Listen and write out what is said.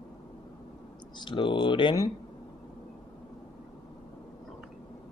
It's loading.